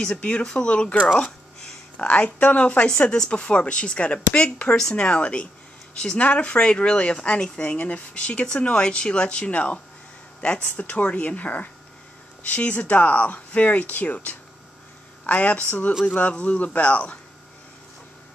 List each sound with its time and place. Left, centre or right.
0.0 s speech: left
1.2 s a sound: centre
2.0 s a woman's voice: left